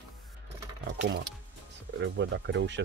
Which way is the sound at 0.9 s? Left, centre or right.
Right.